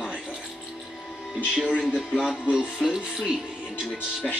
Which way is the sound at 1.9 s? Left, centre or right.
Centre.